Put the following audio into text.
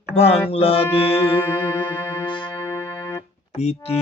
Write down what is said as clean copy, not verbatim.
Bangladesh.